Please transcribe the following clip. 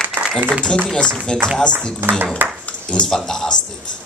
And for cooking us a fantastic meal. It was fantastic.